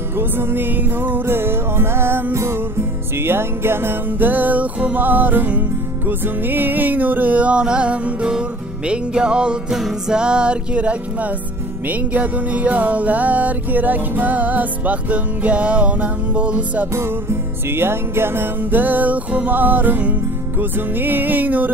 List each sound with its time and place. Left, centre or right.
0.2 s music: right; by 9.6 s centre
9.7 s music: centre
10.1 s music: centre
16.9 s music: right
20.5 s music: right